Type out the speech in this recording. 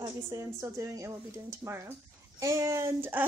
Obviously I'm still doing and will be doing tomorrow. And